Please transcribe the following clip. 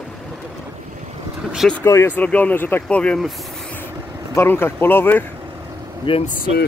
Wszystko jest robione, że tak powiem, w warunkach polowych, więc.